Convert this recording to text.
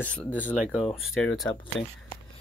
This is like a stereotype thing.